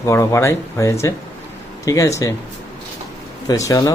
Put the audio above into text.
বড় পাড়ায় হয়েছে, ঠিক আছে। তো চলো।